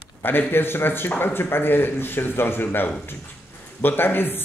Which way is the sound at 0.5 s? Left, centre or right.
Left.